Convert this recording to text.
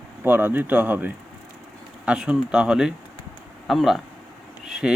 পরাজিত হবে। আসুন তাহলে আমরা সেই।